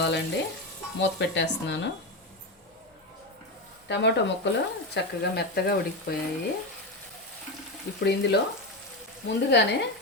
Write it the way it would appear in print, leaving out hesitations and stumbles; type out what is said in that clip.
కావాలండి. మూత పెట్టేస్తున్నాను. టమాటో ముక్కలు చక్కగా మెత్తగా ఉడికిపోయాయి. ఇప్పుడు ఇందులో ముందుగానే